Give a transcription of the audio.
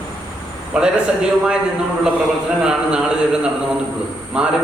വളരെ സജീവമായി നിന്നുകൊണ്ടുള്ള പ്രവർത്തനങ്ങളാണ് നാളിതുവരെ നടന്നു വന്നിട്ടുള്ളത്. മാറി.